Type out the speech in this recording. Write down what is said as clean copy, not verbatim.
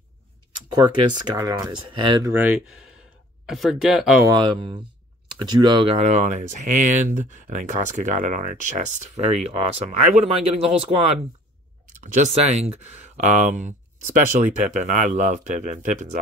Corcus got it on his head, right? I forget. Oh, Judo got it on his hand, and then Casca got it on her chest. Very awesome. I wouldn't mind getting the whole squad. Just saying. Especially Pippin. I love Pippin. Pippin's